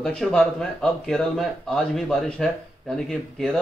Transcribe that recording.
दक्षिण भारत में अब केरल में आज भी बारिश है, यानी कि केरल।